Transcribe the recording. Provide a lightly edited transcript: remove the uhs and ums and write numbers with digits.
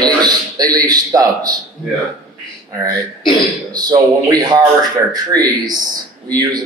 They leave stubs. Yeah. All right. So when we harvest our trees, we use